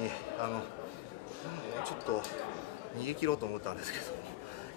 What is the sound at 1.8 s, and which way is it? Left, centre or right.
A man's voice, right.